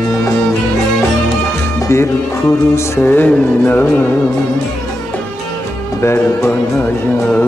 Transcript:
Bir kuru selam ver bana ya.